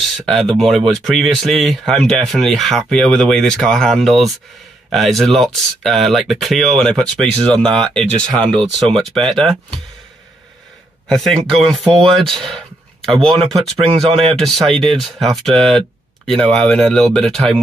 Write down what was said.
Than what it was previously. I'm definitely happier with the way this car handles. It's a lot like the Clio, when I put spacers on that, it just handled so much better. I think going forward, I want to put springs on it. I've decided after, you know, having a little bit of time.